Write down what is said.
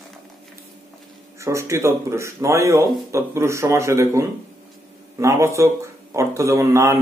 ষষ্ঠী তৎপুরুষ। নয়ও তৎপুরুষ সমাসে দেখুন নাবাচক অর্থ যেমন না।